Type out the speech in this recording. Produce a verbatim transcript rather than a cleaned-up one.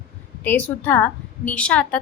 ते सुद्धा निशा आता.